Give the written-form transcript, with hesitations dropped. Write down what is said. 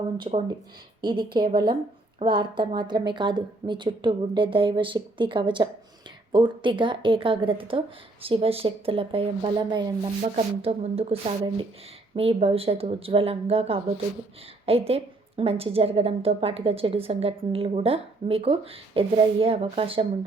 ఉంచుకోండి. ఇది కేవలం వార్త మాత్రమే కాదు, మీ చుట్టూ ఉండే దైవశక్తి కవచం. పూర్తిగా ఏకాగ్రతతో శివశక్తులపై బలమైన నమ్మకంతో ముందుకు సాగండి. మీ భవిష్యత్తు ఉజ్వలంగా కాబోతుంది. అయితే మంచి జరగడంతో పాటుగా చెడు సంఘటనలు కూడా మీకు ఎదురయ్యే అవకాశం ఉంటుంది.